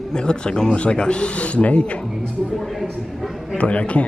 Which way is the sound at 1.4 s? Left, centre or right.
Left.